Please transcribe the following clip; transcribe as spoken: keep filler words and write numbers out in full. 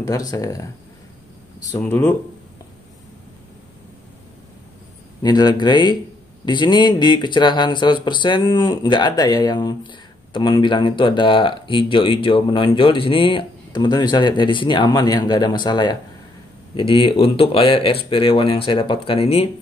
Bentar, saya zoom dulu. Ini adalah gray. Di sini di kecerahan seratus persen nggak ada ya yang teman bilang itu ada hijau-hijau menonjol. Di sini teman-teman bisa lihat ya, di sini aman ya, nggak ada masalah ya. Jadi untuk layar Xperia One yang saya dapatkan ini.